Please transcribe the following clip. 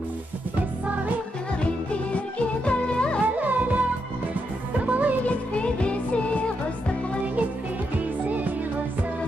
Yesserɣ-iyi tiɣri n tirgit, la la la. Tewweḍ-iyi tfidi s iɣes, tewweḍ-iyi tfidi s iɣes.